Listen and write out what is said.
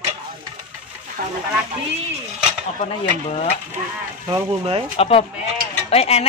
Apa lagi? Apa nih ya, Mbak? Bawang bombay. Apa? Enek.